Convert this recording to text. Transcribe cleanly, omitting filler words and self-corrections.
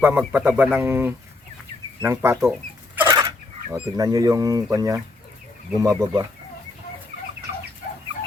Pa magpataba ng pato. O, tignan nyo yung kanya, bumababa.